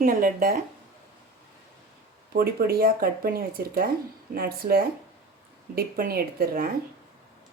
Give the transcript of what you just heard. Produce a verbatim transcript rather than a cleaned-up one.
லட்டை பொடி பொடியாக கட் பண்ணி வச்சுருக்க நட்ஸில் டிப் பண்ணி எடுத்துடுறேன்.